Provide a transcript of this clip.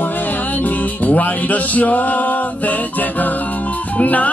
Wa indo ciothe njega na.